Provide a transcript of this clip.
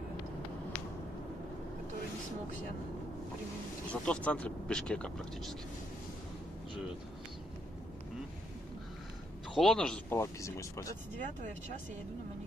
Который не смог себя применить. Зато в центре Бишкека практически живет. Холодно же в палатке зимой спать. 29-го я в час я иду на маникюр.